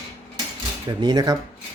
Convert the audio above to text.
แบบนี้นะครับ